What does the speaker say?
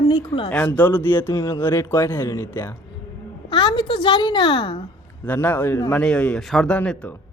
এমনি খোলা আছে। এখন দলু দিয়ে তুমি রেট কয়টা হেরে নিতে? আমি তো জানি না। জান না, ওই মানে ওই সর্দার তো।